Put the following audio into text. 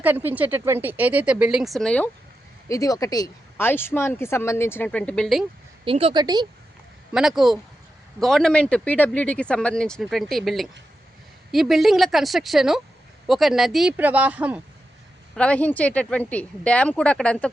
కనిపించేటటువంటి ఏదైతే బిల్డింగ్స్ ఉన్నాయో ఇది ఒకటి ఆయుష్మాన్కి సంబంధించినటువంటి బిల్డింగ్, ఇంకొకటి మనకు గవర్నమెంట్ పీడబ్ల్యూడికి సంబంధించినటువంటి బిల్డింగ్. ఈ బిల్డింగ్ల కన్స్ట్రక్షను ఒక నదీ ప్రవాహం ప్రవహించేటటువంటి డ్యామ్ కూడా అక్కడ అంతా.